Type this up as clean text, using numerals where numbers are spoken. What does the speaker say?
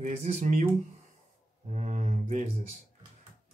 Vezes 1000, vezes.